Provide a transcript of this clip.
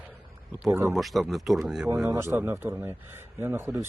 Повномасштабне вторгнення. Повномасштабне вторгнення. Я знаходився.